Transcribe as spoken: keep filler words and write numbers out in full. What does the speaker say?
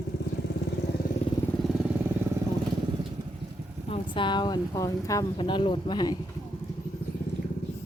น้องสาวอันพอค่ำเพิ่นเอารถมาให้